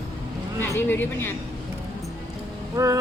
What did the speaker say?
ไหนรีวิวดิเป็นไง